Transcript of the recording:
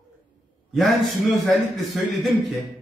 Yani şunu özellikle söyledim ki.